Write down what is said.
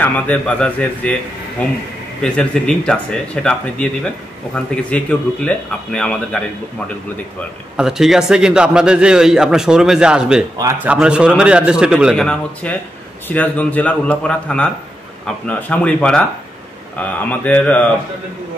আমাদের বাজাজের যে হোম পেজের যে লিঙ্কটা আছে সেটা আপনি দিয়ে দিবেন, ওখান থেকে যে কেউ ঢুকলে আপনি আমাদের গাড়ির মডেলগুলো দেখতে পারবেন। আচ্ছা ঠিক আছে, কিন্তু আপনাদের যে ওই আপনার শোরুমে যে আসবে, আচ্ছা, আপনার শোরুমের অ্যাড্রেসটা একটু বলে দেন। ঠিকানা হচ্ছে সিরাজগঞ্জ জেলার উল্লাপাড়া থানার আপনার শ্যামলীপাড়া। আমাদের।